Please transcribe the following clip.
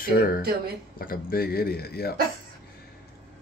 Sure. Big dummy. Like a big idiot, yep.